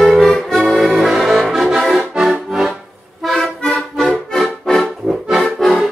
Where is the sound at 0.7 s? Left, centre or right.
Centre.